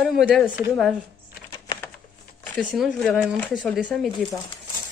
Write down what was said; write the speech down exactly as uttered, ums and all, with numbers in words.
Le modèle, c'est dommage. Parce que sinon, je vous l'aurais montré sur le dessin, mais il n'y est pas.